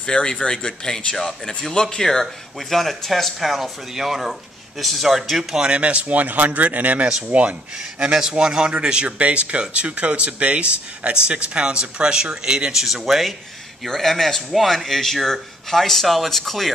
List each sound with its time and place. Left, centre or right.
0.0 s speech: left
2.7 s a man's voice: centre
5.7 s speech: right
7.7 s a man's voice: centre
12.7 s speech: centre
13.8 s speech: centre